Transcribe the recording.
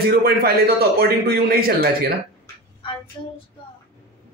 0.5 लेता हूँ तो according to you नहीं चलना चाहिए ना। आंसर उसका।